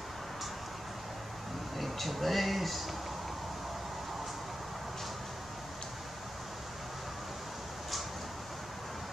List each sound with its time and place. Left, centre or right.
1.8 s speech: centre